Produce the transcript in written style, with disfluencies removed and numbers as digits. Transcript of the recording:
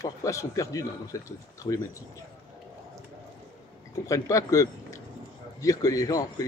Parfois sont perdus dans cette problématique. Ils ne comprennent pas que dire que les